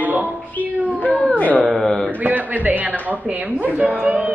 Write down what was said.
So cute. Yeah. We went with the animal theme. Look at